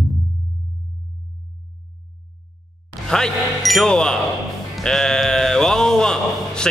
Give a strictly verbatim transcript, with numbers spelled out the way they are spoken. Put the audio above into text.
はい、今日は、えー、ワンオンワンして。